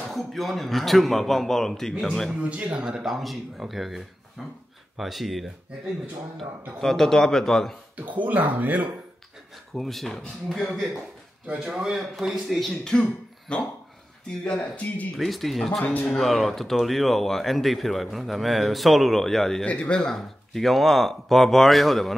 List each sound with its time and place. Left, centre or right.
0.1 s speech: centre
2.5 s a man's voice: centre
7.9 s speech: right
9.8 s speech: centre
11.6 s a man's voice: centre
11.9 s speech: centre
15.1 s speech: centre
15.8 s speech: left
16.2 s speech: centre
19.6 s a man's voice: left
20.2 s speech: centre